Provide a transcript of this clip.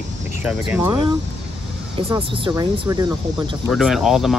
Extravaganza. Tomorrow, it's not supposed to rain, so we're doing a whole bunch of fun stuff. We're doing all the